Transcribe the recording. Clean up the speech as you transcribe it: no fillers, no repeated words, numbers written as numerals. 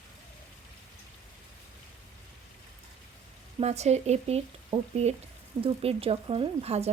মাছের এপিঠ ও পিঠ দুপিঠ যখন ভাজা।